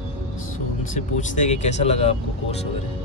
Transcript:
सो उनसे पूछते हैं कि कैसा लगा आपको कोर्स वगैरह।